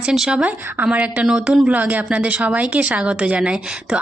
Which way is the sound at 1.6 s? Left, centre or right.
Right.